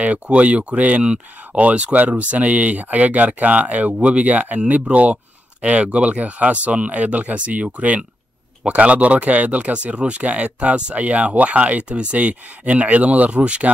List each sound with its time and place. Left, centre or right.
0.0 s speech: right